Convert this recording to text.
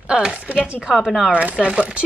Spaghetti carbonara. So I've got